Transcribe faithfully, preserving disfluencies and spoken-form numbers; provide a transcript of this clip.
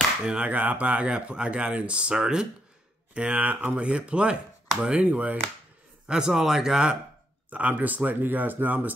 And I got, I got, I got inserted, and I, I'm gonna hit play. But anyway, that's all I got. I'm just letting you guys know. I'm just.